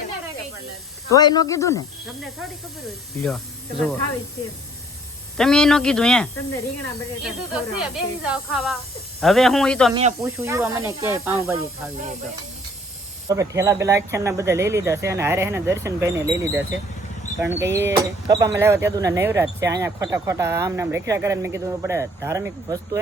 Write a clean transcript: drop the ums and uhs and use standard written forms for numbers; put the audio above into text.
તોય નો કીધું ને? તમને થોડી ખબર હોય. લ્યો જુઓ. ખાવી જ છે. તમે એ નો કીધું હે? તમને રીંગણા બટેટા. કીધું તો છે, બેસી જાઓ ખાવા. હવે હું એ તો મેં પૂછ્યું, યુવા મને કે પાઉંભાજી ખાવી હોય તો. આપણે ઠેલા બેલા આખ્યાનના બધા લઈ લીધા છે અને હારે હેને દર્શનભાઈને લઈ લીધા છે, કારણ કે એ કપામાં લેવા તેદુના નવરાત છે. અહીંયા ખોટા ખોટા આમ નામ રેખડા કરે ને મેં કીધું આપણે ધાર્મિક વસ્તુ.